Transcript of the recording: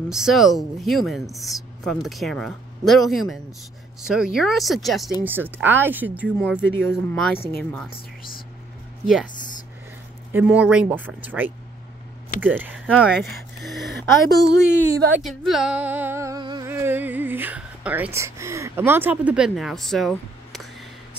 So, humans from the camera. Little humans. So you're suggesting so I should do more videos of My Singing Monsters. Yes. And more Rainbow Friends, right? Good. Alright. I believe I can fly. Alright. I'm on top of the bed now, so.